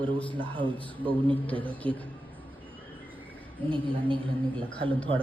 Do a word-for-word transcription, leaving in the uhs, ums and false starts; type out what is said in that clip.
बरं, उचला हळूच, बघू निघतोय का केक. निघला, निघला, निघला. खालून थोडा.